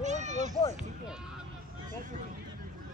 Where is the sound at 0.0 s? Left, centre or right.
Right.